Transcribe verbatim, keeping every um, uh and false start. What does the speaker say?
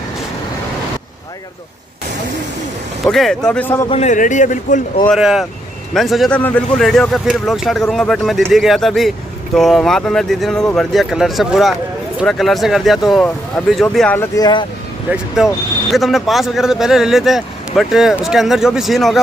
हाय कर दो। ओके, तो अभी सब अपन रेडी है बिल्कुल। और मैंने सोचा था मैं बिल्कुल रेडी होकर फिर व्लॉग स्टार्ट करूँगा, बट मैं दीदी गया था अभी, तो वहाँ पे मेरी दीदी ने मेरे को भर दिया कलर से, पूरा पूरा कलर से कर दिया। तो अभी जो भी हालत ये है देख सकते हो। क्योंकि तुमने पास वगैरह तो पहले ले लेते हैं, बट उसके अंदर जो भी सीन होगा।